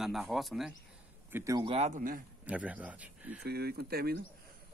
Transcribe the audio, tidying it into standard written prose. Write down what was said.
Na roça, né? Porque tem o gado, né? É verdade. E aí quando termina.